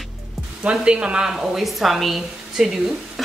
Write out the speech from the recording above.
One thing my mom always taught me to do.